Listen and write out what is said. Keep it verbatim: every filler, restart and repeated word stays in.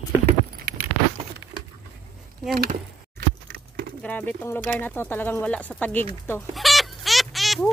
Yan. Grabe tong lugar na to. Talagang wala sa Taguig to.